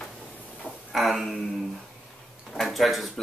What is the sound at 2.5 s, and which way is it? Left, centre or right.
Speech, centre.